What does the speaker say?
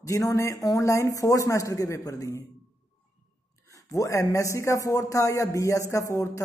जिन्होंने online fourth semester के paper दिए, वो एमएससी का फोर्थ था या बीएस का फोर्थ था।